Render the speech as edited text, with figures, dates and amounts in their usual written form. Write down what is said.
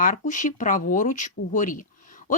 Аркуші праворуч угорі.